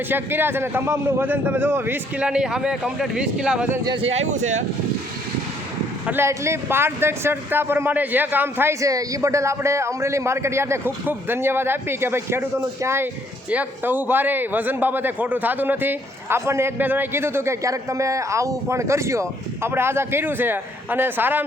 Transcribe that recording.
Check કર્યા છે અને તમામનું વજન તમે જુઓ, 20 કિલાની સામે કમ્પ્લીટ 20 કિલા વજન જે છે એ આવ્યું છે. એટલે એટલી પારદર્શકતા પ્રમાણે જે કામ થાય છે એ બદલ આપણે અમરેલી માર્કેટ યાર્ડને ખૂબ ખૂબ ધન્યવાદ આપી કે ભાઈ, ખેડૂતોનું ક્યાંય એક તહુ ભારે વજન બાબતે ખોટું થતું નથી. આપણને એક બે જણાએ કીધું હતું કે ક્યારેક તમે આવું પણ કરજો. આપણે આજે કર્યું છે અને સારા.